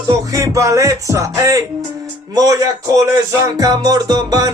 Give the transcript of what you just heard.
Chyba lepsza, ej. Moja koleżanka, mordo, ma.